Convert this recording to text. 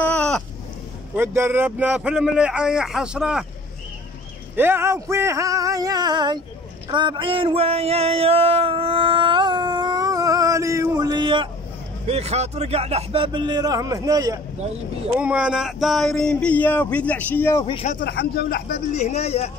وتدربنا في المليعة يا حسرة يا فيها يا رابعين ويا لي وليا في خاطر قاع الأحباب اللي راهم هنايا وما أنا دايرين بيا وفي العشية وفي خاطر حمزة والاحباب اللي هنايا.